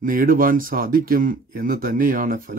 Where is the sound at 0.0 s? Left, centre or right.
Right.